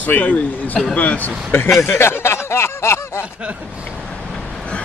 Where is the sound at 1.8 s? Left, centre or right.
Left.